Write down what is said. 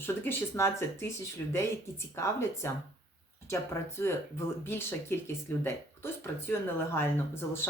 Що таке 16 тисяч людей, які цікавляться, хоча працює більша кількість людей. Хтось працює нелегально, залишає.